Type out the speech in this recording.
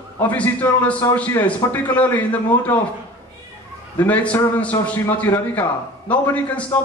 of his eternal associates, particularly in the mood of the maidservants of Srimati Radhika. Nobody can stop.